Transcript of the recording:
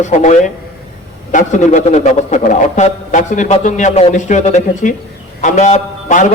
সময়ে ডাকসু নির্বাচনের ব্যবস্থা করা। অর্থাৎ ডাকসু নির্বাচন নিয়ে আমরা অনিশ্চয়তা দেখেছি। আমরা বারবার।